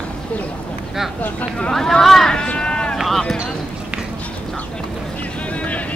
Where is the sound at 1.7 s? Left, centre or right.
Centre.